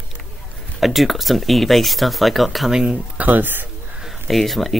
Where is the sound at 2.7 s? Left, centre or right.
Centre.